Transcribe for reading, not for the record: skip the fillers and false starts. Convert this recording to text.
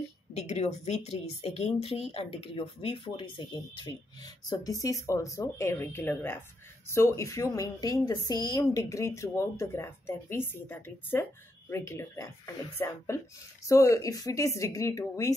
Degree of V3 is again 3 and degree of V4 is again 3. So this is also a regular graph. So if you maintain the same degree throughout the graph, then we say that it's a regular graph. An example. So if it is degree 2, we